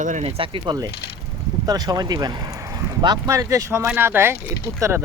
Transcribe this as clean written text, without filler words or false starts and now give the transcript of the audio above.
চাকরি করলে কুত্তারা সময় দিবেন, বাপ মায়ের যে সময় না দেয় এই কুত্তারা।